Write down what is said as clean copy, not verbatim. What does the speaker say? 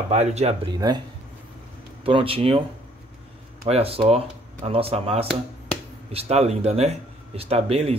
Trabalho de abrir, né? Prontinho. Olha só, a nossa massa está linda, né? Está bem lisinha.